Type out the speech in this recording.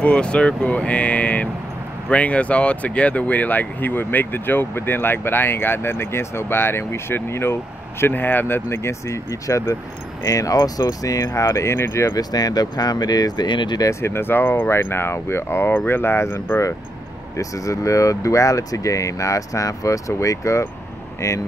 Full circle and bring us all together with it. Like, he would make the joke, but then like, but I ain't got nothing against nobody, and we shouldn't, you know, shouldn't have nothing against each other. And also seeing how the energy of his stand-up comedy is the energy that's hitting us all right now. We're all realizing, bruh, this is a little duality game. Now it's time for us to wake up and